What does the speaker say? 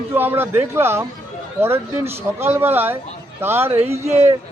কিন্তু আমরা দেখলাম পরের দিন সকালবেলায় তার এই যে